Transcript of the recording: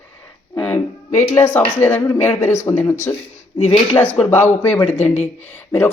Weight loss అవసరం లేదంటే మీగడ పెరిగేసుకుని తినొచ్చు. ఇది వెయిట్ లాస్ కూడా బాగా ఉపయోగపడుద్దండి. మీరు.